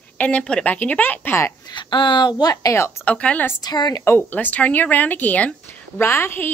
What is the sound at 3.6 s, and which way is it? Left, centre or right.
Speech, left.